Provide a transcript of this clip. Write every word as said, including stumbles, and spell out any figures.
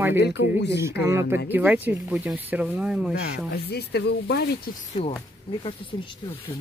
Маленький, видишь, а мы поддевать ведь будем все равно ему да. еще. А здесь-то вы убавите все. Мне кажется, семьдесят четвёртый.